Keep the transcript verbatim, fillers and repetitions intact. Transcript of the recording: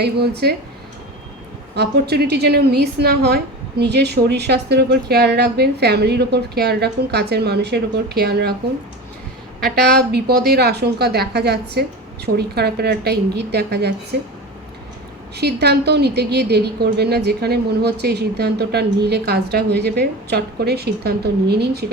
বলছে অপরচুনিটি যেন মিস না হয়। নিজের শরীর স্বাস্থ্যের ওপর খেয়াল রাখবেন, ফ্যামিলির ওপর খেয়াল রাখুন, কাছের মানুষের ওপর খেয়াল রাখুন। একটা বিপদের আশঙ্কা দেখা যাচ্ছে, শরীর খারাপের একটা ইঙ্গিত দেখা যাচ্ছে। সিদ্ধান্ত নিতে গিয়ে দেরি করবেন না। যেখানে মনে হচ্ছে এই সিদ্ধান্তটা নিলে কাজটা হয়ে যাবে, চট করে সিদ্ধান্ত নিয়ে নিন। সেটা।